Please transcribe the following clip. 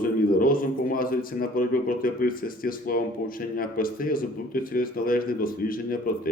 Розум помазується на боротьбу проти пристрасті словом повчання, постає зубнути через належне дослідження про те,